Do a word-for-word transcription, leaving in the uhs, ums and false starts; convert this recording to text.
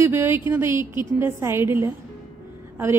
ഉപയോഗിക്കുന്നത് ഈ കിറ്റിന്റെ സൈഡിൽ അവർ.